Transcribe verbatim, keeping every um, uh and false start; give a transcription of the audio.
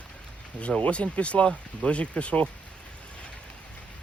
Вже осінь пішла, дощик пішов.